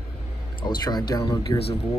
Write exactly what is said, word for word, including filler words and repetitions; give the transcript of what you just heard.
I was trying to download Gears of War.